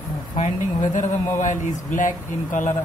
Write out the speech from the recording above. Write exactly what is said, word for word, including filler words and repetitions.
Finding whether the mobile is black in color.